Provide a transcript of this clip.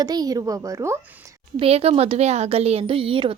ಇರುವವರು ಬೇಗ ಮದುವೆ ಆಗಲಿ ಎಂದು ಈ.